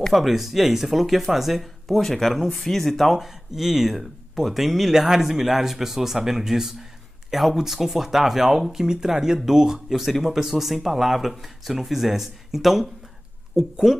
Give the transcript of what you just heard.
Ô Fabrício, e aí? Você falou que ia fazer. Poxa, cara, não fiz e tal. E, pô, tem milhares e milhares de pessoas sabendo disso. É algo desconfortável, é algo que me traria dor. Eu seria uma pessoa sem palavra se eu não fizesse. Então, o